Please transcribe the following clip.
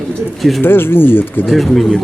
Ті ж Теж віньєтки, да? Ті ж віньєтки.